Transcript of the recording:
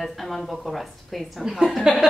I'm on vocal rest. Please don't talk to me.